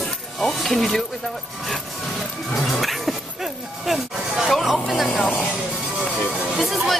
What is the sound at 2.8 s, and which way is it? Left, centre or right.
Dog, centre.